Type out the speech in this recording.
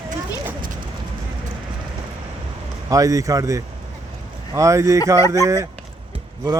Haydi Icardi. Haydi Icardi.